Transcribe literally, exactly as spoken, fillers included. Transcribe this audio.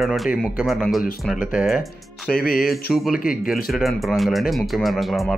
ముఖ్యమైన రంగులు చూసుకున్నట్లయితే సో ఇవి చూపులకి గెలిచేటటువంటి రంగులు అండి, ముఖ్యమైన రంగులు అనమాట.